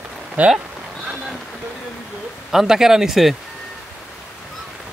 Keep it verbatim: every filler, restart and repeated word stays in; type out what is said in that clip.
হ্যাঁ, আন্তা কেরা নিছে?